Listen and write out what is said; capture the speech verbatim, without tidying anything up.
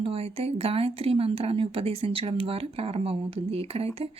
అయితే గాయత్రి మంత్రాన్ని ఉపదేశించడం ద్వారా ప్రారంభమవుతుంది. ఇక్కడైతే.